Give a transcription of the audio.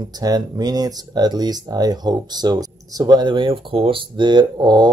10 minutes, at least I hope so. So by the way, of course, there are